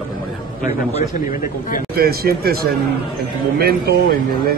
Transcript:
Primordial. ¿Cuál es el nivel de confianza? ¿Te sientes en tu momento, en el